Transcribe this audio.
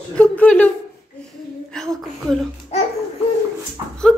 كوكولو، هو كوكولو.